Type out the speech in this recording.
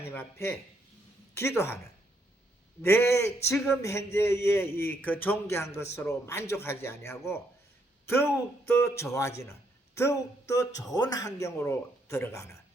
앞에 기도하는, 내 지금 현재의 이 그 존귀한 것으로 만족하지 아니하고 더욱 더 좋아지는, 더욱 더 좋은 환경으로 들어가는.